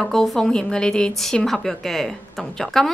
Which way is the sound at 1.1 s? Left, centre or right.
Centre.